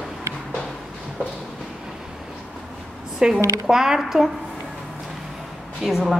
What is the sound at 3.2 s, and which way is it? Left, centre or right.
A woman's voice, centre.